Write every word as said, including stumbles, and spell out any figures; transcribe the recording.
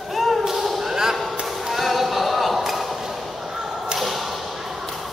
好啦，啊，跑。